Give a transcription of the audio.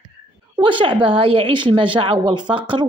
وشعبها يعيش المجاعة والفقر.